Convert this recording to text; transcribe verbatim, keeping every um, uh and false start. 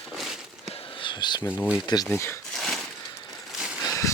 Щось минулий тиждень.